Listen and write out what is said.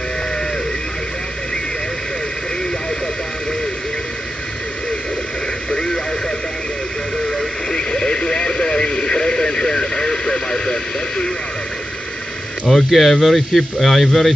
In my company also 3 Alpha Tango 6, 3 Alpha Tango 086, Eduardo in frequency also, my friend. Back to you, Alex. Okay, I very